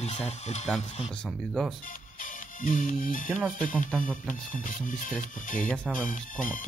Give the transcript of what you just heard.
Utilizar el Plantas contra Zombies 2. Y yo no estoy contando Plantas contra Zombies 3 porque ya sabemos cómo.